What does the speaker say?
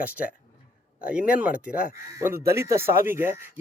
ಅಷ್ಟೇ, ಇನ್ನೇನು ಮಾಡ್ತೀರಾ? ಒಂದು ದಲಿತ ಸಾವಿಗೆ.